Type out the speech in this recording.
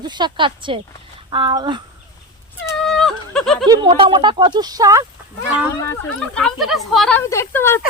কচুর শাক কাটছে। কি মোটা মোটা কচুর শাক। আমি দেখতে পাচ্ছি।